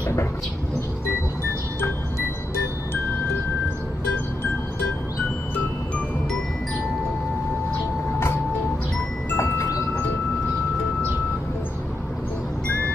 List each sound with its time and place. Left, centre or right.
9.4 s chime: left